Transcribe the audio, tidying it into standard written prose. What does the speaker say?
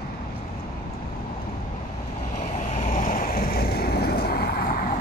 (no speech)